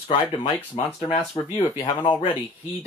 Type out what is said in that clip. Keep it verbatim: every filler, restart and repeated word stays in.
Subscribe to Mike's Monster Mask Review if you haven't already. He